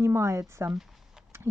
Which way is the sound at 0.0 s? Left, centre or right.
Right.